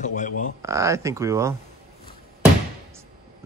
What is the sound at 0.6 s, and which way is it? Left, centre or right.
Speech, centre.